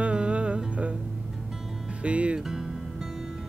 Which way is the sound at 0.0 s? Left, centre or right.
Right.